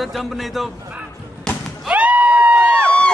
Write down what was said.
Jump नहीं तो।